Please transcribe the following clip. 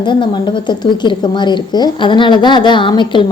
அந்த மண்டபத்தை தூக்கி இருக்க மாதிரி இருக்குது. அதனால தான் அதை ஆமைக்கல்.